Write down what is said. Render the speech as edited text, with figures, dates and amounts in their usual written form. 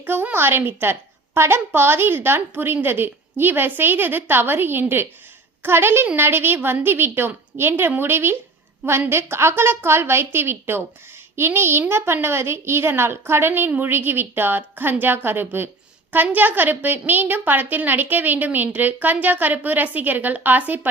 ஆரம்பித்தார். படம் பாதியில்தான் புரிந்தது இவர் செய்தது தவறு என்று. கடலின் நடுவே வந்துவிட்டோம் என்ற முடிவில் வந்து அகலக்கால் வைத்து விட்டோம். இனி என்ன பண்ணுவது? இதனால் கடலில் மூழ்கிவிட்டார் கஞ்சா கருப்பு. கஞ்சா கருப்பு மீண்டும் படத்தில் நடிக்க வேண்டும் என்று கஞ்சா கருப்பு ரசிகர்கள் ஆசைப்ப.